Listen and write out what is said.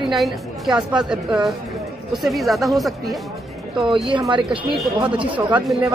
के आसपास, उससे भी ज़्यादा हो सकती है। तो ये हमारे कश्मीर को बहुत अच्छी सौगात मिलने।